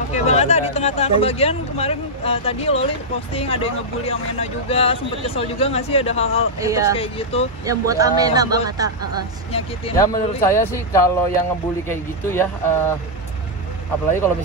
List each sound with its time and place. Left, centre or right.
0.1 s speech: centre
6.6 s speech: centre
7.0 s speech: centre
7.6 s speech: centre
9.5 s speech: centre